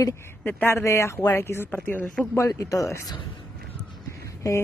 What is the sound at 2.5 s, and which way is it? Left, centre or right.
Speech, left.